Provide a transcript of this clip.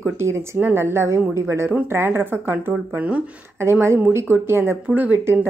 கொட்டி இருந்துச்சுன்னா நல்லாவே முடி வளரும், ட்ராண்ட்ரஃபை கண்ட்ரோல் பண்ணும். அதே மாதிரி முடி கொட்டி அந்த புழு வெட்டுன்ற